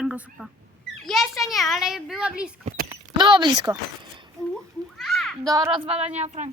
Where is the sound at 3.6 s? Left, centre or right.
Centre.